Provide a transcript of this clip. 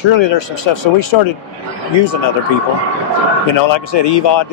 Surely there's some stuff. So we started using other people. You know, like I said, Evod